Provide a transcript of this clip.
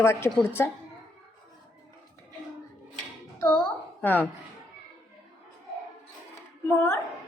वाक्य पुढचं. तो हां. मोर.